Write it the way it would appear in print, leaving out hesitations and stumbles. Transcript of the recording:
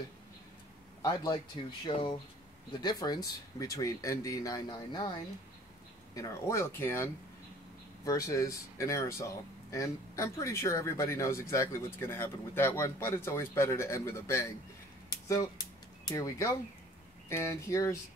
I'd like to show the difference between ND999 in our oil can versus an aerosol. And I'm pretty sure everybody knows exactly what's going to happen with that one, but it's always better to end with a bang. So here we go. And here's